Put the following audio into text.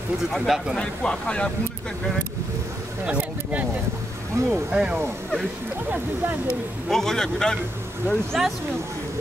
Put it in that corner. Ikú àkáyà kúnlé tẹ̀gbẹ́rẹ́. Ó ṣe gbé jáde. Ó ṣe gbé jáde. Ó yẹ gbé jáde. Last week.